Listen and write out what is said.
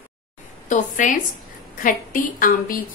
तो फ्रेंड्स, खट्टी आंबी।